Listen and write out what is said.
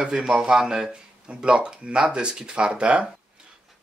Wyjmowany blok na dyski twarde.